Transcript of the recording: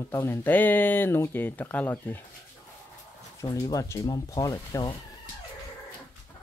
Tao nên té nu chị tất cả lo chị cho lý và chỉ mong phó lại cho.